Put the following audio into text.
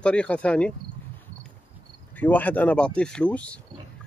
طريقة ثانية، في واحد أنا بعطيه فلوس.